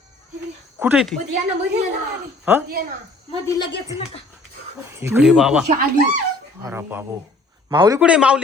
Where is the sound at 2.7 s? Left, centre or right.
Right.